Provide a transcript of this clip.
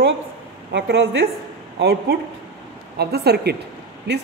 Probes across this output of the circuit. Please.